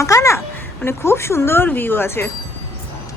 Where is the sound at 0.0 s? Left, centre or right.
Centre.